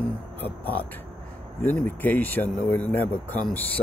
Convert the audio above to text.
Apart. Unification will never come.